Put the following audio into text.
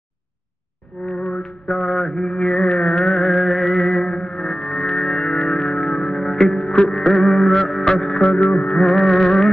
चाहिए एक उम्र असर हो।